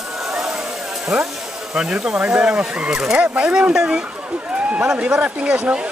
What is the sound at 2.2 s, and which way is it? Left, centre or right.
Speech, right.